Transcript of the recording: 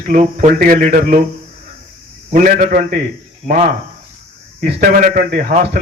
Political లీడర్లు ఉండేటటువంటి మా ఇష్టమైనటువంటి హాస్టల్.